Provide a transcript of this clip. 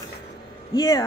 Yeah.